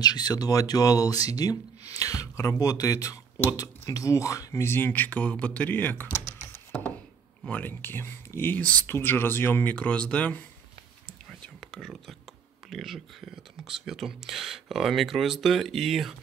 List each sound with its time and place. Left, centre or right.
0.0 s speech: left; by 10.4 s centre
11.1 s whispering: centre
12.6 s speech: centre